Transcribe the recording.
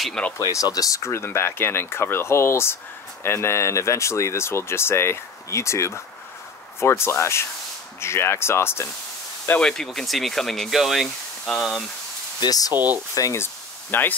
Sheet metal place, I'll just screw them back in and cover the holes, and then eventually this will just say YouTube / Jax Austin. That way people can see me coming and going. This whole thing is nice.